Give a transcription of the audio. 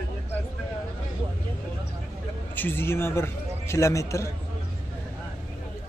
321 kilometr.